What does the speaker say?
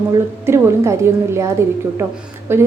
മുകളിൽ ഒത്തിരി പോലും കരിയൊന്നും ഇല്ലാതിരിക്കും കേട്ടോ. ഒരു